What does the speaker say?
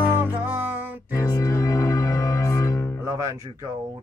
Long distance. I love Andrew Gold.